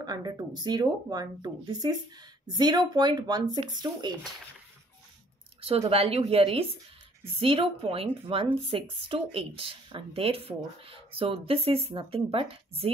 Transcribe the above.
And 2, 0, 1, 2. This is 0.1628. So the value here is 0.1628, and therefore, so this is nothing but